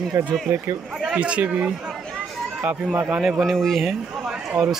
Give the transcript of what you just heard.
इनका झोपड़े के पीछे भी काफ़ी मकानें बनी हुई हैं और।